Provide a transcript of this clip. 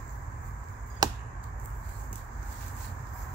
(no speech)